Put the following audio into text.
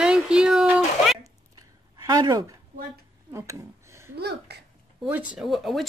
Thank you. حرب. What? Okay. Look. Which